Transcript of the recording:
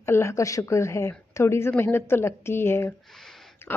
अल्लाह का शुक्र है, थोड़ी सी मेहनत तो लगती है।